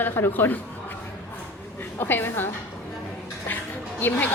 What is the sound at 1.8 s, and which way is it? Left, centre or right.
Speech, left.